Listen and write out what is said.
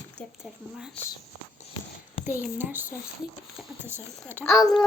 Defterim var. Deyimler, sözlük ve atasözleri. Allah.